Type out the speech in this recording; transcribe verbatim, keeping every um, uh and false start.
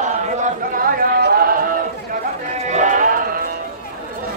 వర్ధనాయ. జగతే.